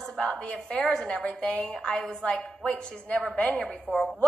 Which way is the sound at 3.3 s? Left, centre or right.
Left.